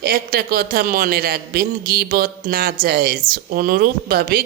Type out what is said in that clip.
একটা কথা মনে রাখবেন, গীবত না জায়েজ। অনুরূপভাবে।